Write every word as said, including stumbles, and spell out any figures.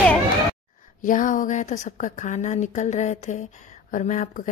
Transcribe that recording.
यहाँ हो गया तो सबका खाना निकल रहे थे और मैं आपको।